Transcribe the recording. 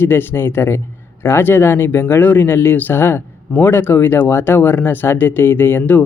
ಇದೆ ಸ್ನೇಹಿತರೆ. ರಾಜಧಾನಿ ಬೆಂಗಳೂರಿನಲ್ಲಿಯೂ ಸಹ ಮೋಡ ಕವಿದ ವಾತಾವರಣ ಸಾಧ್ಯತೆ ಇದೆ ಎಂದು.